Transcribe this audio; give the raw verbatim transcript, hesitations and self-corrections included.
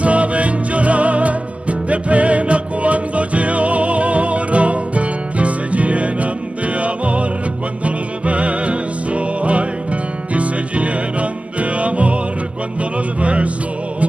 Saben llorar de pena cuando lloro y se llenan de amor cuando los beso, ay, y se llenan de amor cuando los beso.